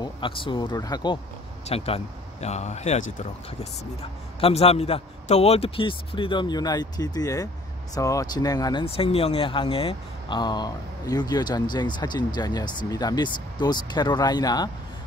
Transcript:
악수를 하고 잠깐 헤어지도록 하겠습니다. 감사합니다. The World Peace Freedom United에서 진행하는 생명의 항해 6.25 전쟁 사진전이었습니다. 미스 노스캐롤라이나.